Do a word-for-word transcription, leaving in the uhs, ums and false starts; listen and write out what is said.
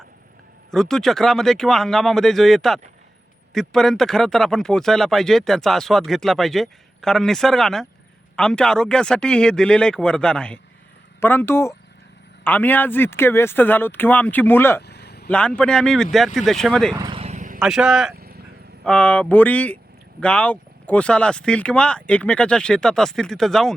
ऋतुचक्रामध्ये किंवा हंगामामध्ये जे येतात तिथपर्यंत खरं तर आपण पोहोचायला पाहिजे, त्यांचा आस्वाद घेतला पाहिजे, कारण निसर्गानं आमच्या आरोग्यासाठी हे दिलेलं एक वरदान आहे. परंतु आम्ही आज इतके व्यस्त झालोत किंवा आमची मुलं लहानपणी आम्ही विद्यार्थी दशेमध्ये अशा बोरी गाव कोसाला असतील किंवा एकमेकाच्या शेतात असतील तिथं जाऊन.